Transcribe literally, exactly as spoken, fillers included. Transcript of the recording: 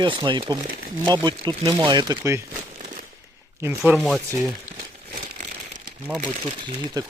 Чесно, і, по- мабуть, тут немає такої інформації. Мабуть, тут її такої.